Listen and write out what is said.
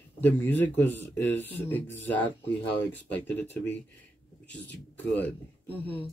The music is exactly how I expected it to be, which is good.